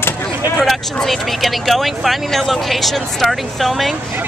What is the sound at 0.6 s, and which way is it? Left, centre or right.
Speech, centre.